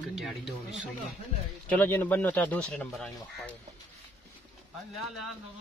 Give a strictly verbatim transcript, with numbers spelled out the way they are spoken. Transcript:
دیہاڑی دو دی سوئی ہے۔ چلو جی، بنو تاں دوسرے نمبر والی وکھاؤ۔